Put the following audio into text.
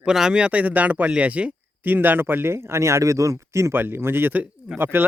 पण आम्ही आता इथं दांड पाडले, असे तीन दांड पाडले आणि आडवे दोन तीन पाडले, म्हणजे इथं आपल्याला.